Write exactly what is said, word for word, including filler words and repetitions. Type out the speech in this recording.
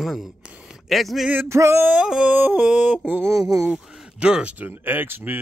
X-Mid Pro. Durston X-Mid.